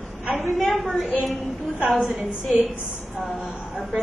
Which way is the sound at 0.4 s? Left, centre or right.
Centre.